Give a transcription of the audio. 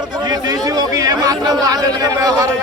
ఈ డీసీఓకి ఏమాత్రం బాధ్యత లేని వ్యవహారం.